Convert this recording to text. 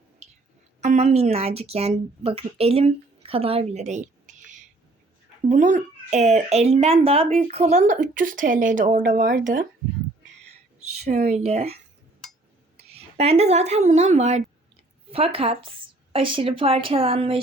Ama minnacık yani, bakın elim kadar bile değil. Bunun elimden daha büyük olanı da 300 TL'de orada vardı. Şöyle. Bende zaten bundan vardı. Fakat aşırı parçalanmış.